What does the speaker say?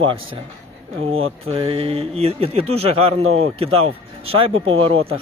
От, і дуже гарно кидав шайбу по воротах.